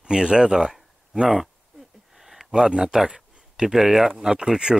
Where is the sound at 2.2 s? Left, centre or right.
Centre.